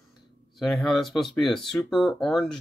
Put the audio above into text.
So anyhow, that's supposed to be a super orange